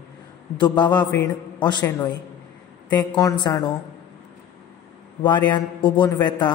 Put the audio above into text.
दुबावावीण अशें न्हय, तें कोण जाणो, वाऱ्यान उबून वेता.